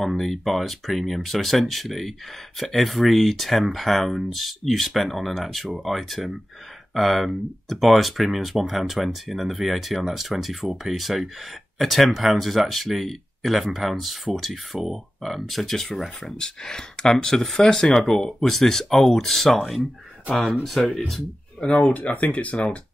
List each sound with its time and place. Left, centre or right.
0.0 s speech: centre
16.3 s speech: centre
20.8 s speech: centre
21.5 s speech: left
21.8 s speech: left